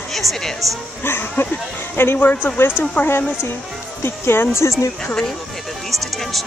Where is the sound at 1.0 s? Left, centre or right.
Left.